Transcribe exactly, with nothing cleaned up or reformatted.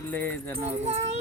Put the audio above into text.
जनावर.